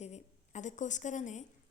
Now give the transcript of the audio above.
ಅದಕ್ಕೋಸ್ಕರನೇ.